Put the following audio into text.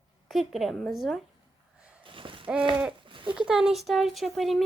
40 gramımız var. İki tane istavrit çaparimiz.